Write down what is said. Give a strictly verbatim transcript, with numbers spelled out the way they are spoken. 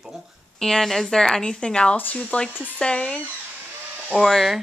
And is there anything else you'd like to say? Or?